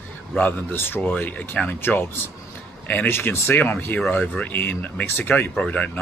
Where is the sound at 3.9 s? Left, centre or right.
Centre.